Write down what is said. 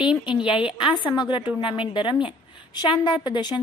Team ઇન્ડિયાએ આ સમગ્ર ટુર્નામેન્ટ દરમિયાન શાનદાર પ્રદર્શન.